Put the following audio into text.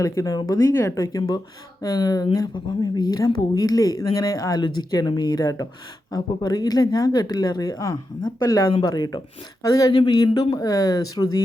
കളിക്കണ നീ കേട്ടോ വയ്ക്കുമ്പോൾ ഇങ്ങനെ വീരാൻ പോയില്ലേ എന്നിങ്ങനെ ആലോചിക്കുകയാണ് മീര കേട്ടോ. അപ്പോൾ പറയും, ഇല്ല ഞാൻ കേട്ടില്ല അറിയാം, ആ എന്നപ്പല്ലാന്നും പറയും കേട്ടോ. അത് കഴിഞ്ഞ് വീണ്ടും ശ്രുതി.